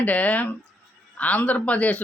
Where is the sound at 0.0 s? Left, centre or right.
Left.